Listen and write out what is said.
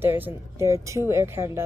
There are two Air Canada.